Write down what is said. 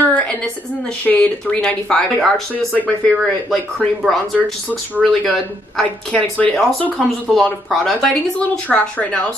And this is in the shade 395. Like, actually, it's like my favorite like cream bronzer. It just looks really good. I can't explain it. It also comes with a lot of product. Lighting is a little trash right now,